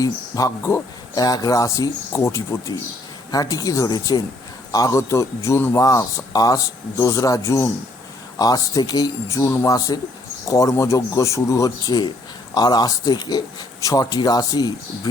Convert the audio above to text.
ভাগ্য এক রাশি কোটিপতি। হ্যাঁ, ঠিকই ধরেছেন। আগত জুন মাস, আজ 2রা জুন। আজ থেকেই জুন মাসের কর্মযজ্ঞ শুরু হচ্ছে। আর আজ থেকে ছটি রাশি।